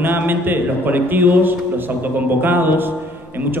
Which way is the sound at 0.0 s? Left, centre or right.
Right.